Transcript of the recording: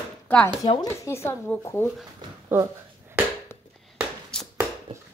Guys, y'all want to see something real cool? Look.